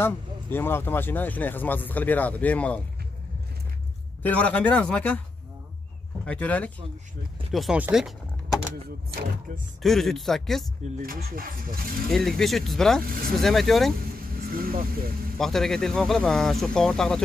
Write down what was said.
Bemalol avtomashina shunday xizmatingizni qilib beradi, bemalol. Telefon raqam beramizmi, aka? Aytaveraylik. 93lik 438 438 55 31. 55 31. Ismingizni ham aytavering. Ismim Baxtiyor. Baxtiyor aka telefon qilib, shu Fovur tag'da.